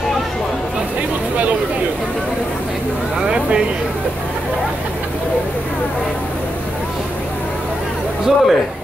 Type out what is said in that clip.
So,